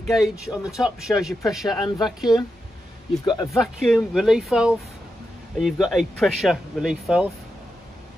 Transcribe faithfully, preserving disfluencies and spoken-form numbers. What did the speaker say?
Gauge on the top shows your pressure and vacuum. You've got a vacuum relief valve and you've got a pressure relief valve.